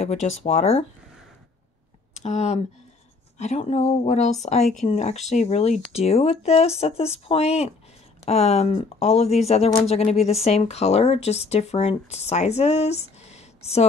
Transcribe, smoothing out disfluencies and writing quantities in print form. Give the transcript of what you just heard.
With just water. I don't know what else I can actually really do with this at this point. All of these other ones are going to be the same color, just different sizes. So.